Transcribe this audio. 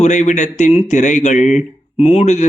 உறைவிடத்தின் திரைகள் மூடுதல்.